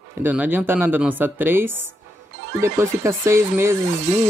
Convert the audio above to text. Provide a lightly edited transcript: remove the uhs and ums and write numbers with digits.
Entendeu? Não adianta nada lançar 3 e depois fica 6 meses, um